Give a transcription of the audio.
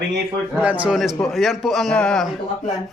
Lanzones po. Yan po ang Itong Aklan.